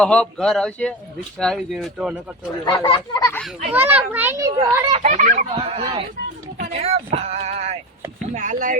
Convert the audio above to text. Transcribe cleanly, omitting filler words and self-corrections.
Hope ઘર આવશે, રિક્ષા આવી ગઈ તો, નકર તો વાર લાગશે. ઓલા ભાઈની જોડે. ભાઈ, અમે હાલા.